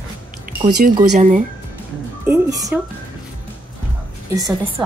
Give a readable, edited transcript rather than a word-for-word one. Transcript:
55じゃね？え、一緒？一緒ですわ。